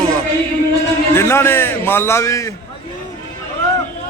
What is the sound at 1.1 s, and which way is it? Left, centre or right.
A man's voice, centre.